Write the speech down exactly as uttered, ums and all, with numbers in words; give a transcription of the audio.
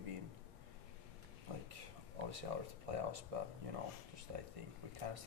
Being like obviously out of the playoffs, but you know, just I think we kind of.